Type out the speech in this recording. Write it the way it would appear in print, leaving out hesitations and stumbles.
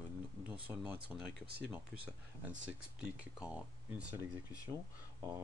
Non seulement elles sont récursives, mais en plus elles ne s'expliquent qu'en une seule exécution.